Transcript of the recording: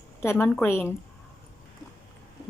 Lemon Green.